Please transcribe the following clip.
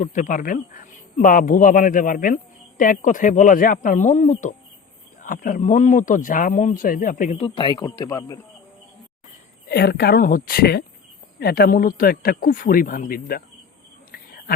করতে পারবেন বা বোবা বানাতে পারবেন। তো এক কথায় বলা যায় আপনার মন মতো যা মন চাইবে আপনি কিন্তু তাই করতে পারবেন। এর কারণ হচ্ছে এটা মূলত একটা কুফরি বানবিদ্যা। আর